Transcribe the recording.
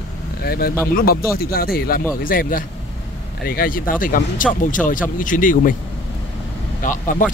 Đấy, bằng một nút bấm thôi thì chúng ta có thể là mở cái rèm ra để các anh chị ta có thể ngắm trọn bầu trời trong những cái chuyến đi của mình. Đó, và mọi.